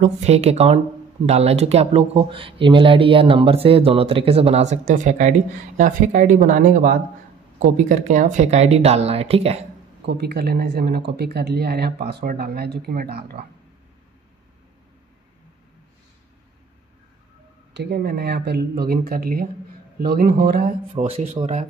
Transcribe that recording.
लोग fake account डालना है, जो कि आप लोग को ईमेल आईडी या नंबर से दोनों तरीके से बना सकते हो फेक आईडी। यहाँ फेक आईडी बनाने के बाद कॉपी करके यहाँ फेक आईडी डालना है, ठीक है। कॉपी कर लेना है, इसे मैंने कॉपी कर लिया है। यहाँ पासवर्ड डालना है जो कि मैं डाल रहा हूँ, ठीक है। मैंने यहाँ पे लॉगिन कर लिया, लॉगिन हो रहा है, प्रोसेस हो रहा है।